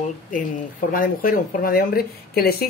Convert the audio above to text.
en forma de mujer o en forma de hombre, que le sigue.